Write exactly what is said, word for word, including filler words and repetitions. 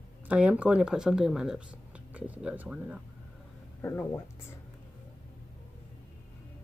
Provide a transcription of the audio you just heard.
I am going to put something in my lips in case you guys want to know. I don't know what.